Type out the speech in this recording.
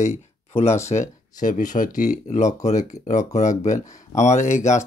ফুল আসে, সে বিষয়টি লক্ষ্য রাখবেন। আমার এই গাছ।